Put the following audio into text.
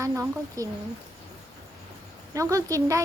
น้องก็กินได้